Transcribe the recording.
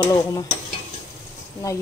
Lo kuma. Na.